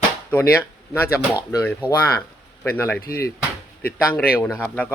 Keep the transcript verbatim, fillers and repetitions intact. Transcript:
ตัวเนี้ยน่าจะเหมาะเลย เพราะว่าเป็นอะไรที่ติดตั้งเร็วนะครับแล้วก็